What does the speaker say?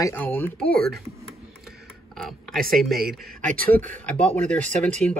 My own board. I say made. I bought one of their 17